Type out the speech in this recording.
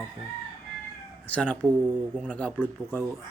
Ako. Sana po kung nag-upload po kayo.